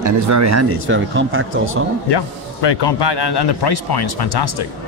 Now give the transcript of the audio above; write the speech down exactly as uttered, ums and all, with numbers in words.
And it's very handy. It's very compact also. Yeah, very compact, and, and the price point is fantastic.